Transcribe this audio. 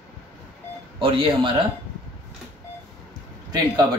और ये हमारा प्रिंट का बटन।